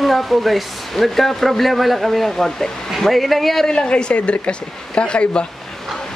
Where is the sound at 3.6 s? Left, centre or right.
Left.